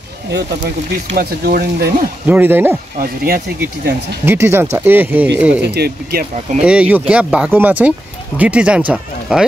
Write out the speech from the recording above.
यो तपाईँको बिचमा चाहिँ जोडिँदैन। जोडिँदैन? हजुर, यहाँ चाहिँ गिटी जान्छ। गिटी जान्छ। ए हे ए। त्यो ग्याप भएकोमा। ए, यो ग्याप भएकोमा चाहिँ गिटी जान्छ है।